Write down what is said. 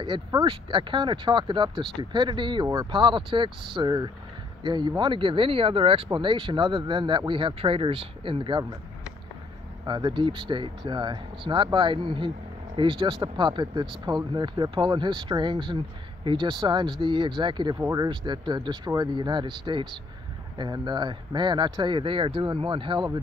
At first, I kind of chalked it up to stupidity or politics, or you want to give any other explanation other than that we have traitors in the government, the deep state. It's not Biden. He's just a puppet that's pulling. They're pulling his strings, and he just signs the executive orders that destroy the United States. And man, I tell you, they are doing one hell of a